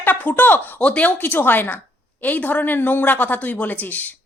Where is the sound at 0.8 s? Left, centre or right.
Left.